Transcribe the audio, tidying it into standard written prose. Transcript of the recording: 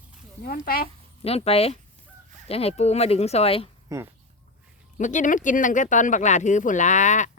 โยนไป โยนไป จะให้ปูมาดึงซอย เมื่อกี้นี่มันกินตั้งแต่ตอนบักหลาถือผุนละ